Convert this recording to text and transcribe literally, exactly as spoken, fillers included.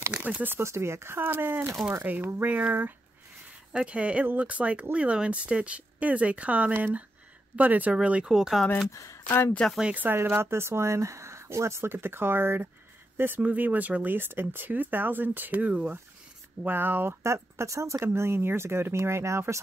Is this supposed to be a common or a rare? Okay, it looks like Lilo and Stitch is a common, but it's a really cool common. I'm definitely excited about this one. Let's look at the card. This movie was released in two thousand two. Wow, that, that sounds like a million years ago to me right now for some